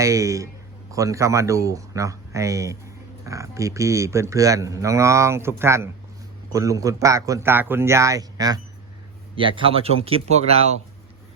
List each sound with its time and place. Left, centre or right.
0.0 s a man's voice: centre